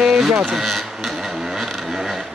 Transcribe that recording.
Johnson.